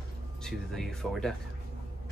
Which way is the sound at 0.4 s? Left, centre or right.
Centre.